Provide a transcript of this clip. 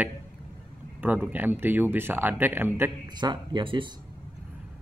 Produknya MTU bisa ADEK, MDEC, bisa Diasis.